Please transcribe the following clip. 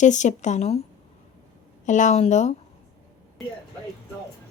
చేసి చెప్తాను ఎలా ఉందో.